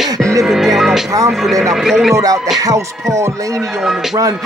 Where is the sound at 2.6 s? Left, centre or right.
Right.